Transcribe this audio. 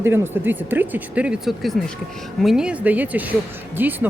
90, дивіться, 34% знижки. Мені здається, що дійсно.